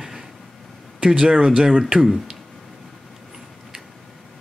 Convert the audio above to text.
2002.